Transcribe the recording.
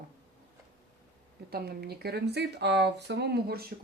Бо там на мені керамзит, а в самому горщику.